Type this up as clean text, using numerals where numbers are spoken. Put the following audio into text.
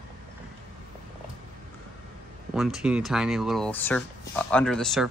One teeny tiny little surf under the surf.